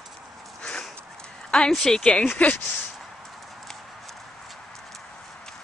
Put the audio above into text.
I'm shaking.